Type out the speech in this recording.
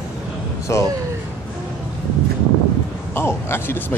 So, oh, actually this makes